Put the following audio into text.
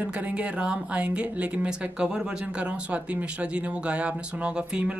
करेंगे राम आएंगे, लेकिन मैं इसका कवर वर्जन कर रहा हूँ। स्वाति मिश्रा जी ने वो गाया, आपने सुना होगा, फीमेल।